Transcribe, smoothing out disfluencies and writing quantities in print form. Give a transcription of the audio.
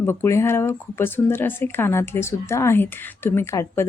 बकुळी हारावर खूपच सुंदर असे कानातले सुद्धा आहेत. तुम्ही काठपदर.